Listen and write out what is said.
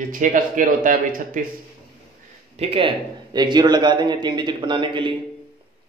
ये 6 का स्क्वायर होता है भाई 36, ठीक है। एक जीरो लगा देंगे 3 डिजिट बनाने के लिए।